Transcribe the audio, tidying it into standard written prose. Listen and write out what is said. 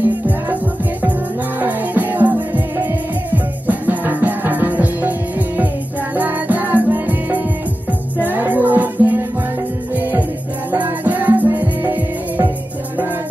प्रभु के सुनाए देव रे। चला जाबो रे, चला जाबो रे, प्रभु के मंदिर चला जाबो रे, चला।